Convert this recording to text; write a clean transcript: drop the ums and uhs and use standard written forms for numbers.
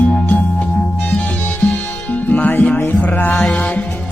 ไม่มีใคร